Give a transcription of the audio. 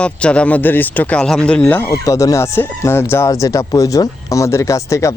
সব চারা আমাদের স্টকে আলহামদুলিল্লাহ উৎপাদনে আছে। আপনার যার যেটা প্রয়োজন আমাদের কাছ থেকে।